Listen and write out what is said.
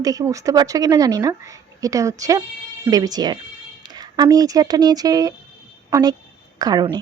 দেখে বুঝতে পারছো কিনা জানি না, এটা হচ্ছে বেবি চেয়ার। আমি এই চেয়ারটা নিয়েছি অনেক কারণে।